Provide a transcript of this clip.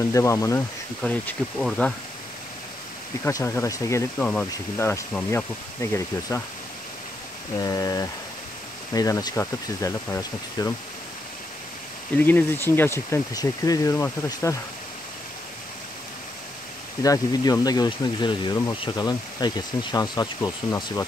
Devamını şu yukarıya çıkıp orada birkaç arkadaşla gelip normal bir şekilde araştırmamı yapıp ne gerekiyorsa meydana çıkartıp sizlerle paylaşmak istiyorum. İlginiz için gerçekten teşekkür ediyorum arkadaşlar. Bir dahaki videomda görüşmek üzere diyorum. Hoşça kalın. Herkesin şansı açık olsun, nasibi açık.